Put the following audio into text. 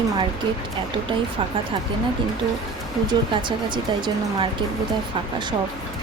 Market এতটাই ফাঁকা থাকে না, কিন্তু পুজোর কাছাকাছি তাই জন্য মার্কেট বোধহয় ফাঁকা সব।